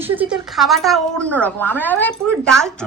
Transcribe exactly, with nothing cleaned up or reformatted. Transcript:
বিশ্বজিতের খাওয়াটা অন্যরকম। আমরা আমরা পুরো ডাল।